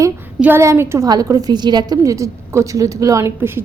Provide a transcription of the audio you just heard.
জলে আমি একটু ভালো করে ভিজিয়ে রাখতাম, যেহেতু কচুরলতিগুলো অনেক বেশি।